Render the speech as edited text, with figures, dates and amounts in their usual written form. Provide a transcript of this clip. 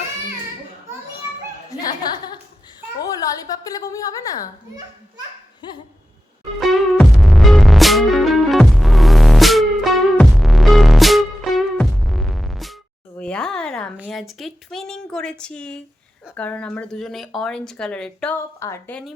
ও lollipop খেলে বমি হবে না? তো আর আমি আজকে টুইনিং করেছি, কারণ আমরা দুজনে অরেঞ্জ কালারের টপ আর ডেনিম।